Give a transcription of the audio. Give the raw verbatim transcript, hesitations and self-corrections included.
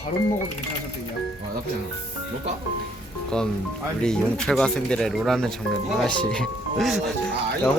바로 먹어도 괜찮은 선택이야. 아, 나쁘지 않아. 먹을까? 그럼 우리 용철과생들의 롤하는 장면 하나씩. 아, 야,